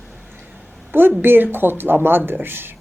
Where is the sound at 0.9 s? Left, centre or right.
Right.